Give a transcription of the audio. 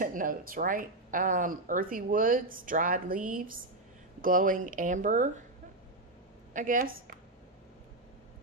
Notes, right? Earthy woods, dried leaves, glowing amber, I guess.